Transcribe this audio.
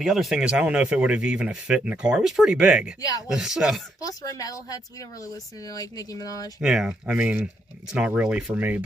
The other thing is, I don't know if it would have even fit in the car. It was pretty big. Yeah, well, plus we're metalheads. We don't really listen to, like, Nicki Minaj. Yeah, I mean, it's not really for me.